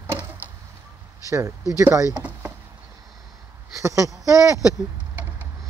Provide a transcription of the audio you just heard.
Ще, і втікай.